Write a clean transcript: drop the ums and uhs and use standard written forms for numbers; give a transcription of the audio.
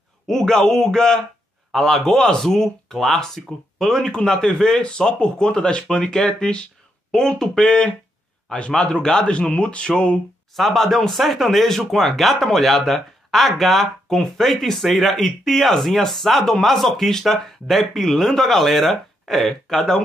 Uga Uga, A Lagoa Azul, clássico, Pânico na TV, só por conta das paniquetes, Ponto P, As Madrugadas no Multishow, Sabadão Sertanejo com a Gata Molhada, H com Feiticeira e Tiazinha Sadomasoquista depilando a galera. É, cada um.